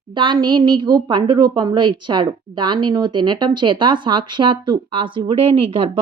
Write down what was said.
దాన్ని నీకు పండు రూపంలో ఇచ్చాడు. దాన్ని నువ్వు తినటం చేత సాక్షాత్తు ఆ శివుడే నీ గర్భం.